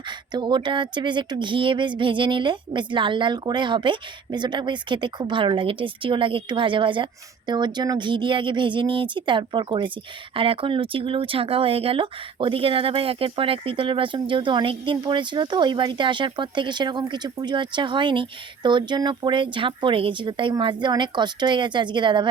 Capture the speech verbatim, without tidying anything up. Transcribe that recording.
তো ওটা হচ্ছে বেশ একটু ঘিয়ে বেশ ভেজে নিলে বেশ লাল লাল করে হবে, বেশ ওটা বেশ খেতে খুব ভালো লাগে, টেস্টিও লাগে একটু ভাজা ভাজা। তো ওর জন্য ঘি দিয়ে আগে ভেজে নিয়েছি, তারপর করেছি। আর এখন লুচিগুলোও ছাঁকা হয়ে গেল। ওদিকে দাদাভাই একের পর এক পিতলের বাসন যেহেতু অনেক দিন পড়েছিল, তো ওই বাড়িতে আসার পর থেকে সেরকম কিছু পুজো আচ্চা হয়নি, তো ওর জন্য পড়ে ঝাঁপ পড়ে গেছিলো, তাই মাজতে অনেক কষ্ট হয়ে গেছে আজকে দাদাভাই।